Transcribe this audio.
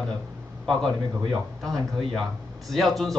的报告里面可不可以用？当然可以啊，只要遵守。